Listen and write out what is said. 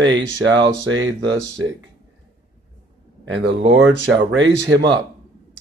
Faith shall save the sick, and the Lord shall raise him up.